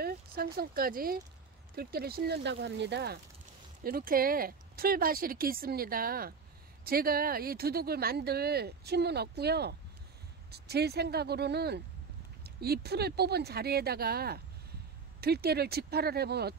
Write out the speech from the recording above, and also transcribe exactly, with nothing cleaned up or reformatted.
상순까지 들깨를 심는다고 합니다. 이렇게 풀밭이 이렇게 있습니다. 제가 이 두둑을 만들 힘은 없고요. 제 생각으로는 이 풀을 뽑은 자리에다가 들깨를 직파를 해보면.